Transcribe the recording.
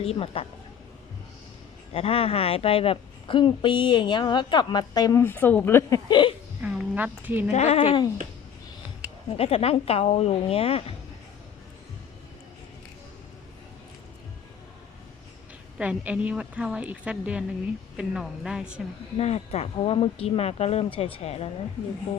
รีบมาตัด แต่ถ้าหายไปแบบครึ่งปีอย่างเงี้ยมันก็กลับมาเต็มสูบเลย เอางัดทีนึงก็เจ็บ มันก็จะนั่งเกาอยู่อย่างเงี้ย แต่อันนี้ถ้าไว้อีกสักเดือนหนึ่งนี่เป็นหนองได้ใช่ไหม น่าจะเพราะว่าเมื่อกี้มาก็เริ่มแฉะๆแล้วนะนิ้วโป้